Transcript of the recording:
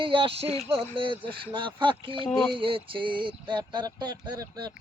আসি বলে জোসনা ফাঁকি দিয়েছে। ট্যাটার ট্যাটার।